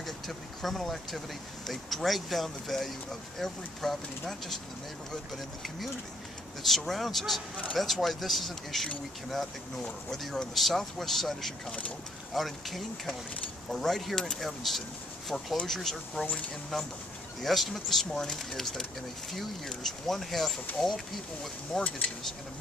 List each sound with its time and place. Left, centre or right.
0.0 s speech: centre
6.6 s speech: centre
14.1 s speech: centre
14.4 s speech: centre
17.4 s speech: centre
21.8 s speech: left